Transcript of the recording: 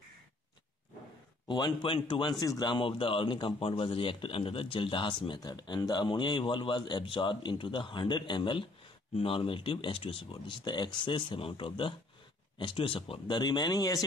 1.216 gram of the organic compound was reacted under the Kjeldahl's method, and the ammonia evolved was absorbed into the 100 ml normal tube H2SO4. This is the excess amount of the H2SO4. The remaining acid